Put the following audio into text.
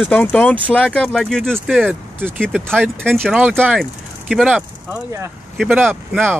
Just don't slack up like you just did. Just keep it tight tension all the time. Keep it up. Oh yeah. Keep it up now.